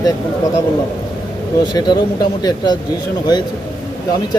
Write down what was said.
এখন কথা বললাম, তো সেটারও মোটামুটি একটা ডিসিশন হয়েছে। তো আমি চাই।